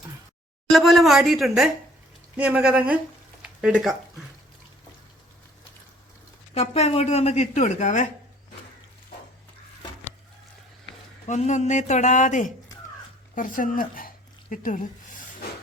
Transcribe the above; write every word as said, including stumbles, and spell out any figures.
നല്ലപോലെ വാടിയിട്ടുണ്ട്. ഇനി നമുക്കതങ്ങ് എടുക്കാം. കപ്പ അങ്ങോട്ട് നമുക്ക് ഇട്ട് കൊടുക്കാവേ. ഒന്നൊന്നേ തൊടാതെ കുറച്ചൊന്ന് ഇട്ട് കൊടു.